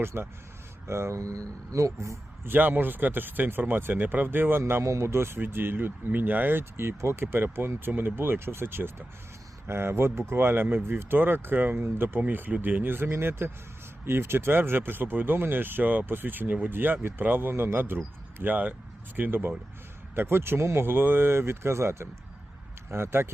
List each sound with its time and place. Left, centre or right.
0.0 s speech: right
1.2 s speech: right
2.4 s speech: right
4.6 s speech: right